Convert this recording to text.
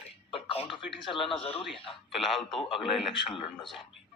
पर काउंटरफीटिंग से लड़ना जरूरी है ना? फिलहाल तो अगला इलेक्शन लड़ना जरूरी है।